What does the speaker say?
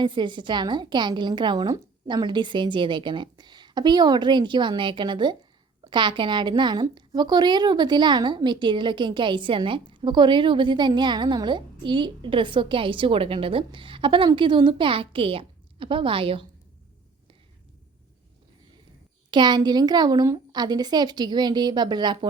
അനുസരിച്ചിട്ടാണ് ക്യാൻഡിലും ക്രൗണും നമ്മൾ ഡിസൈൻ ചെയ്തേക്കുന്നത്. അപ്പോൾ ഈ ഓർഡർ എനിക്ക് വന്നേക്കണത് കാക്കനാടിൽ നിന്നാണ്. അപ്പോൾ കൊറിയർ രൂപത്തിലാണ് മെറ്റീരിയലൊക്കെ എനിക്ക് അയച്ചു തന്നെ. അപ്പോൾ കൊറിയർ രൂപത്തിൽ തന്നെയാണ് നമ്മൾ ഈ ഡ്രസ്സൊക്കെ അയച്ചു കൊടുക്കേണ്ടത്. അപ്പോൾ നമുക്കിതൊന്ന് പാക്ക് ചെയ്യാം. അപ്പോൾ വായോ. ക്യാൻഡിലും ക്രൗണും അതിന്റെ സേഫ്റ്റിക്ക് വേണ്ടി ബബിൾ റാപ്പ്.